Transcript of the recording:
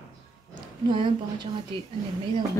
Hnuai lampang atanga tih a ni mai lo.